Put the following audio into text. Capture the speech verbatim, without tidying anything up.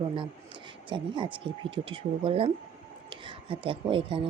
প্রণাম জানিয়ে আজকের ভিডিওটি শুরু করলাম। আর দেখো এখানে।